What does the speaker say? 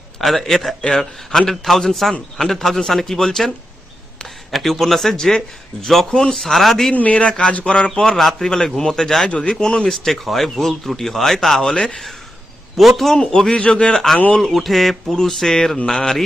100,000 সান, 100,000 সানে কি বলছেন একটি উপন্যাসে, যে যখন সারাদিন মেয়েরা কাজ করার পর রাত্রিবেলায় ঘুমোতে যায়, যদি কোনো মিস্টেক হয়, ভুল ত্রুটি হয়, তাহলে প্রথম অভিযোগের আঙুল উঠে পুরুষের, নারী।